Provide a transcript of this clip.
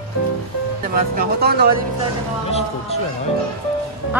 てますか、ほとんど割引されてます。こっちはないな。